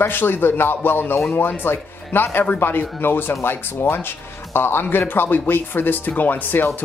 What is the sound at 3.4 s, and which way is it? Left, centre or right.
Speech, left.